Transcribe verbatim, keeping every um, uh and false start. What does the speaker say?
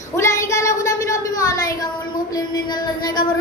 উলাইকা আলা হুদাম মিন রাব্বিহিম ওয়া উলাইকা হুমুল মুফলিহুন। ইন্নাল্লাযিনা কাফারু।